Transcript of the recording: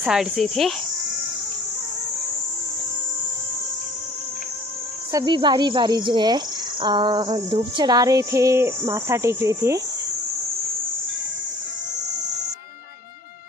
Side से थे। सभी बारी बारी जो है धूप चढ़ा रहे थे, माथा टेक रहे थे।